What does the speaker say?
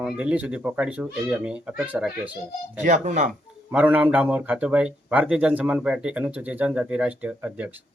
દિલ્હી સુધી પહોંચાડીશું એવી અમે અપેક્ષા રાખીએ છીએ. જી, આપનું નામ? મારું નામ ડામોર ખાતુભાઈ, ભારતીય જન સમાન પાર્ટી અનુસૂચિત જનજાતિ રાષ્ટ્રીય અધ્યક્ષ.